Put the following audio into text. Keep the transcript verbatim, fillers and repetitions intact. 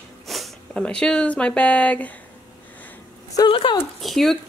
Got my shoes, my bag. So look how cute.